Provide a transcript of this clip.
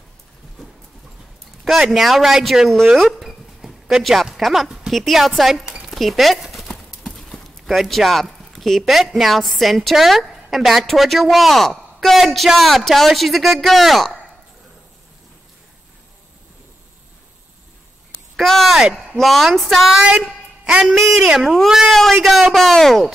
Good. Now ride your loop. Good job. Come on. Keep the outside. Keep it. Good job. Keep it. Now center and back towards your wall. Good job. Tell her she's a good girl. Good. Long side and medium. Really go bold.